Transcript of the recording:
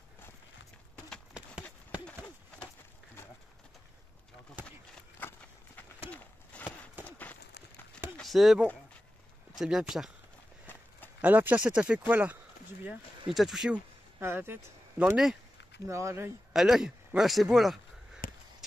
C'est bon. C'est bien Pierre. Alors Pierre, ça t'a fait quoi là? Du bien. Il t'a touché où? À la tête. Dans le nez? Non, à l'œil. À l'œil? Ouais, c'est beau là.